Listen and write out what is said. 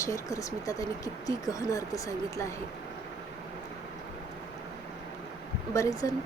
Share कर स्मिता, त्यांनी किती गहन अर्थ सांगितला आहे. बरेच जण.